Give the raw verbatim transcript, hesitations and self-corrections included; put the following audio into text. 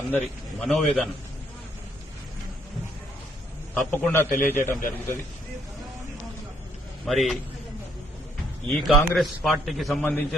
అందరి మనోవేదన తప్పకుండా తెలియజేయడం జరుగుతుంది. మరి ఈ కాంగ్రెస్ పార్టీకి సంబంధించిన.